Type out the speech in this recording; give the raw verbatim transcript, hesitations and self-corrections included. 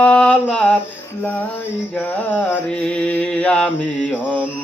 লাইগা রে আমি।